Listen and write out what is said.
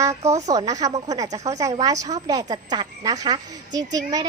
โกสนนะคะ บางคนอาจจะเข้าใจว่าชอบแดดจัดๆนะคะ จริงๆไม่